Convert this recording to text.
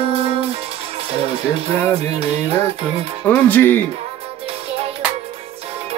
Umji.